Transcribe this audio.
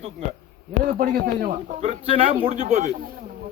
தூக்குங்க. எழுத படிக்க தெரியுமா? பிரச்சனை முடிஞ்சு போகுது.